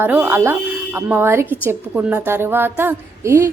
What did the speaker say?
అలా అమ్మవారికి చెప్పుకున్న తర్వాత ఈ.